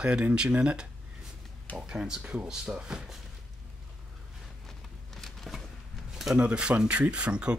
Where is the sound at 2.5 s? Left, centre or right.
Centre.